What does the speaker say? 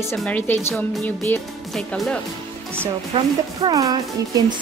It's a Meritage Home new build. Take a look. So from the front, you can